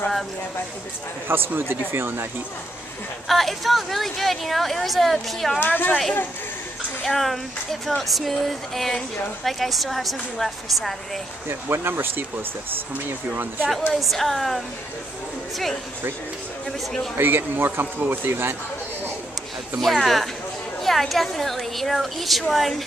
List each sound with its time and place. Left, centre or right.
1.3 s a man's voice: right
3.3 s speech: centre
5.6 s a woman's voice: left
7.1 s speech: centre
11.4 s a man's voice: right
13.9 s speech: centre
17.2 s a man's voice: right
19.8 s speech: centre